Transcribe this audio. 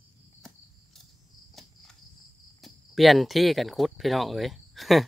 เปลี่ยนที่กันขุดพี่น้องเอ๋ย